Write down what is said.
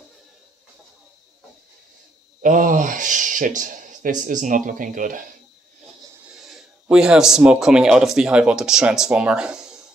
Oh shit, this is not looking good. We have smoke coming out of the high voltage transformer.